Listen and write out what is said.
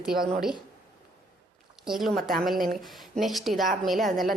ಇವಾಗ ನೋಡಿ, ಈಗಲೂ ಮತ್ತು ಆಮೇಲೆ ನಿನಗೆ ನೆಕ್ಸ್ಟ್ ಇದಾದಮೇಲೆ ಅದನ್ನೆಲ್ಲ.